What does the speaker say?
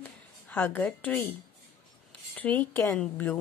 Hug a tree. Tree can bloom.